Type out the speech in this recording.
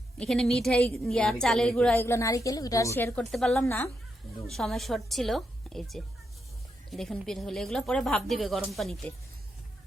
এখানে মিঠাই, ইয়া চালের গুঁড়া, এগুলো নারিকেল, ওটা শেয়ার করতে পারলাম না, সময় শর্ট ছিল। এই যে দেখুন পিঠাগুলো, এগুলো পরে ভাপ দিবে গরম পানিতে।